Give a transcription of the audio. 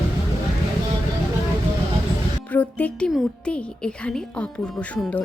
প্রত্যেকটি মূর্তিই এখানে অপূর্ব সুন্দর।